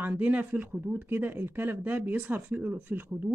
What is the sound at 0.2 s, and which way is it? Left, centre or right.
Speech, right.